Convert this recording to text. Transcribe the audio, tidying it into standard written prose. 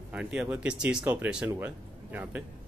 Aunty, आपका किस चीज़ का ऑपरेशन हुआ है यहाँ पे?